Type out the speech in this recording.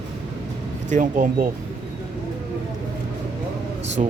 Ito yung combo. So,